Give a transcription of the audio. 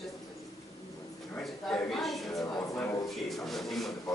Понимаете, какая вещь? Вот, ну окей, там дадим мы.